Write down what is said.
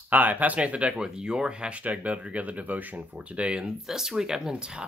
Hi, Pastor Nathan Decker with your hashtag Better Together devotion for today. And this week I've been talking